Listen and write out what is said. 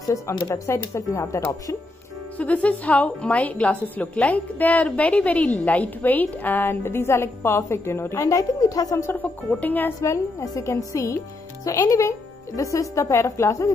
On the website itself, you have that option. So this is how my glasses look like. They are very, very lightweight and these are like perfect, you know. And I think it has some sort of a coating as well, as you can see. So anyway, this is the pair of glasses.